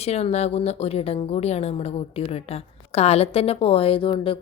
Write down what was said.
ഒന്നാകുന്ന ഒരിടം കൂടിയാണ് നമ്മുടെ കൊട്ടിയൂർ കേട്ടോ. കാലത്തന്നെ പോയതുകൊണ്ട്.